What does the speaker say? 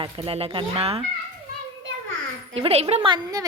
ആക്കലല്ല കണ്ണാ. ഇവിടെ മഞ്ഞ.